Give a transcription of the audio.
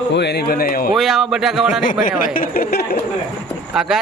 કોઈ એની બનાવ્યા હોય. કોઈ આવા બટાકાવાળા નહીં બન્યા હોય. આ.